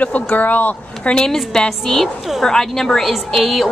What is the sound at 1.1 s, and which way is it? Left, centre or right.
A woman's voice, centre.